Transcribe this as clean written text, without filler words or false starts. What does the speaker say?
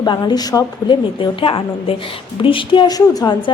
বাঙালি সব ভুলে মেতে ওঠে আনন্দে। বৃষ্টি আসুক, ঝঞ্ঝা।